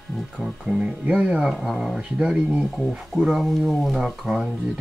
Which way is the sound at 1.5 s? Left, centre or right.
Centre.